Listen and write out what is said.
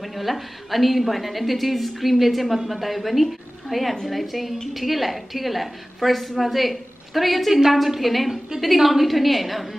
पनि होला। अनि भएन भने त्यो चिज क्रिमले चाहिँ मतमतायो पनि है। हामीलाई चाहिँ ठिकै लाग्यो, ठिकै लाग्यो फर्स्टमा चाहिँ। तर यो चाहिँ काँचो थिएन, त्यति नमिठो नि होइन।